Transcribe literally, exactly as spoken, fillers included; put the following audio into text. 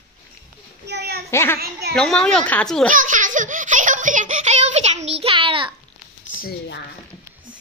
又又哎呀，龙猫又卡住了。又卡住，他又不想，他又不想离开了。是啊。